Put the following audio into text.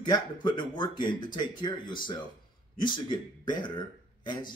Got to put the work in to take care of yourself. You should get better as